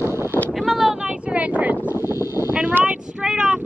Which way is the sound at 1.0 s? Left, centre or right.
Right.